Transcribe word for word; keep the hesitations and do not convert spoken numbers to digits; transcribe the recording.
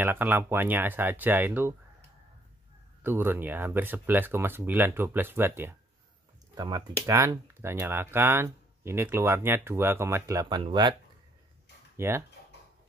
Nyalakan lampuannya saja itu turun ya, hampir sebelas koma sembilan, dua belas watt ya. Kita matikan, kita nyalakan, ini keluarnya dua koma delapan watt ya.